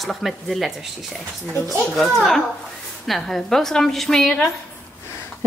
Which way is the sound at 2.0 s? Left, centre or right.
Centre.